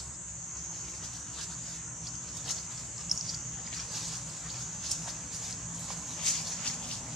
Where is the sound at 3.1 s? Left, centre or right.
Centre.